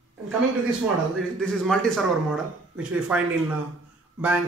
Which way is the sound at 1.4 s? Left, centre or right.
Centre.